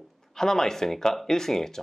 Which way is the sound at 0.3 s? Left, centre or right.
Centre.